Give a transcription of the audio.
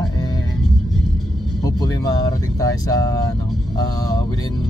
And hopefully makakarating tayo sa ano, within.